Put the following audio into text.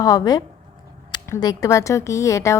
হবে। দেখতে পাচ্ছ কি এটা।